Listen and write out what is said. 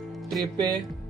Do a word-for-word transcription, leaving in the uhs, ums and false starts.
Trip पे।